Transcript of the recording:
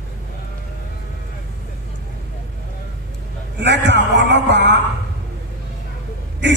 Lẹ́tà àwọn ọlọ́pàá.